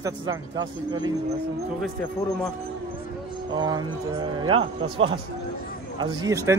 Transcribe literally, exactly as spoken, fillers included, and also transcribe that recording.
Dazu sagen, das ist Berlin, so. Das ist ein Tourist, der Foto macht. Und äh, ja, das war's. Also hier ständig.